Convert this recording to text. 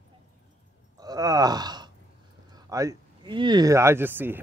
I just see